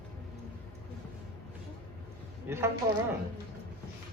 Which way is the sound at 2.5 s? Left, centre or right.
Centre.